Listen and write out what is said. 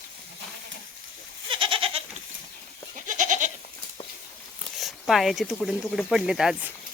पायाचे तुकडे तुकडे पडलेत आज.